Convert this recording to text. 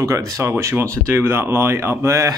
Still got to decide what she wants to do with that light up there.